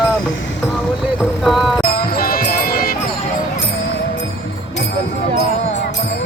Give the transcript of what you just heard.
Mauli Tukaram.